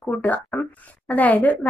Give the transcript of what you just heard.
കൂട്ടുക. അതായത്.